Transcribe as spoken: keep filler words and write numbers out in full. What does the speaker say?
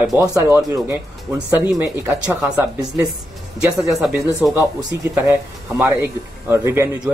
बहुत सारे और भी लोग हैं, उन सभी में एक अच्छा खासा बिजनेस, जैसा जैसा बिजनेस होगा उसी की तरह हमारा एक रेवेन्यू जो है।